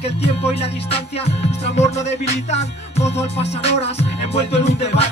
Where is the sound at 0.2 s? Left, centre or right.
Centre.